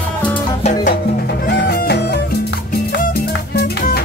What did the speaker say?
(no speech)